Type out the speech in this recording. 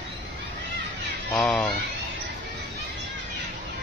Wow.